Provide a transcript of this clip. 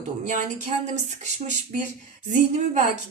Yani kendimi sıkışmış bir zihnimi belki.